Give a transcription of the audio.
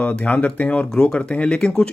ध्यान रखते हैं और ग्रो करते हैं। लेकिन कुछ